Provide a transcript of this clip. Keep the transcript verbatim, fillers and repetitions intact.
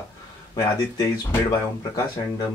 Aditya is played by Om Prakash and.